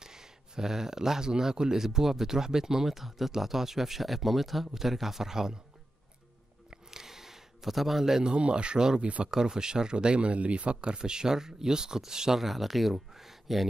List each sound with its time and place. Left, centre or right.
0.0 s speech: centre
6.7 s a sound: centre
8.0 s speech: centre
8.3 s speech: right; by 12.4 s centre
12.4 s speech: centre